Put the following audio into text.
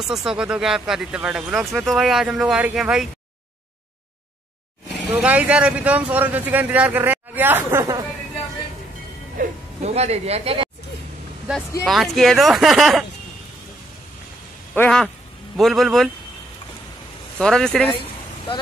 दोस्तों स्वागत हो गया आपका आदित्य पाठक ब्लॉग्स में। तो भाई आज हम लोग आ रहे हैं भाई। तो गाइस यार अभी तो हम सौरभ जोशी का इंतजार कर रहे हैं। आ गया, धोखा दे दिया क्या? 10 की 5 की है तो। ओए हाँ बोल बोल बोल। सौरभ जोशी।